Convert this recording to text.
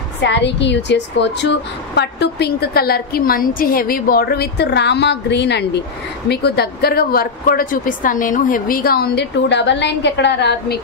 శారీకి యూజ్ చేసుకోవచ్చు. పట్టు పింక్ కలర్ కి మంచి heavy border with Rama green అండి. మీకు దగ్గరగా వర్క్ కూడా చూపిస్తాను నేను. హెవీగా ఉంది. 299కి ఎక్కడ రాదు మీకు.